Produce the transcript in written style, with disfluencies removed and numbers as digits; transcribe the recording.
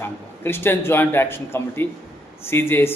Christian Joint Action Committee CJAC.